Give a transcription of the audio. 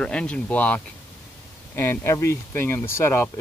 Engine block and everything in the setup.